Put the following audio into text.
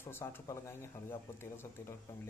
160 रुपये लगाएंगे, हर रोज आपको 1313 रुपये मिलेगा।